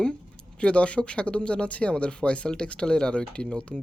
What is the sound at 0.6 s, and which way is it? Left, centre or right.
Speech, left.